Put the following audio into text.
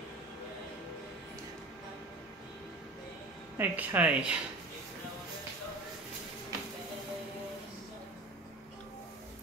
Okay.